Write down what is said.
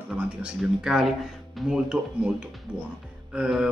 Davanti da Silvio Micali, molto molto buono.